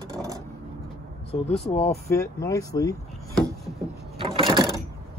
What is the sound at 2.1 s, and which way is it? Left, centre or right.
Speech, centre.